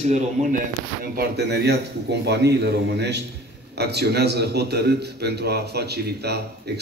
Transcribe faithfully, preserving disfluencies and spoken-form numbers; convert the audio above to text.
Române, în parteneriat cu companiile românești, acționează hotărât pentru a facilita.